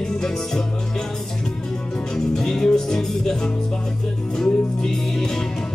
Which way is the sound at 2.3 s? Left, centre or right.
Centre.